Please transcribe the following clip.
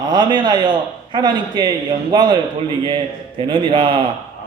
아멘하여 하나님께 영광을 돌리게 되느니라.